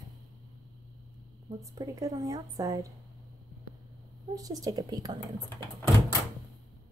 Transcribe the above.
Looks pretty good on the outside. Let's just take a peek on the inside.